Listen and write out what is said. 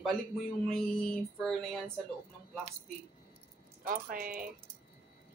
Balik mo yung may fur na yan sa loob ng plastic. Okay.